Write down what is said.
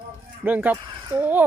เรื่องครับ โอ้